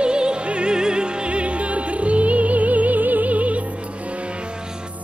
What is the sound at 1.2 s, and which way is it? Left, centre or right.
Music, right.